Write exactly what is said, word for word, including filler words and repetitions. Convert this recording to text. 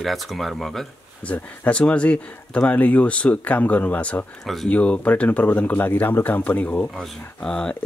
राजकुमार मगर। हजुर राजकुमारजी, तपाईँहरूले यो काम गर्नुभएको छ, यो पर्यटन प्रवर्धनको लागि राम्रो काम पनि हो।